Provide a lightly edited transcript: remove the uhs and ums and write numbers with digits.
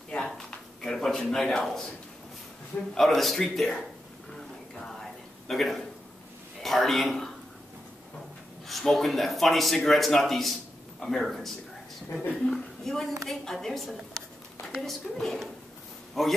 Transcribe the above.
Yeah. Got a bunch of night owls out on the street there. Oh my God. Look at them. Partying. Smoking the funny cigarettes, not these American cigarettes. You wouldn't think, they're discriminating. Oh, yeah.